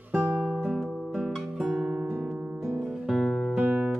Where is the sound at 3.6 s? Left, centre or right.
Centre.